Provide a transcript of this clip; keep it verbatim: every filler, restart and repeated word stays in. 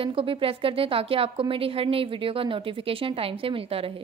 को भी प्रेस कर दें ताकि आपको मेरी हर नई वीडियो का नोटिफिकेशन टाइम से मिलता रहे।